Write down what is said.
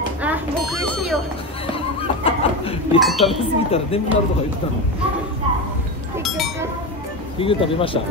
あ、もう苦しいよ。いや、食べ過ぎたら眠なるとか言ってたの。結局食べました。